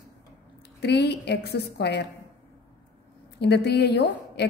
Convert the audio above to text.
3x square. இந்த 3ஐயும்.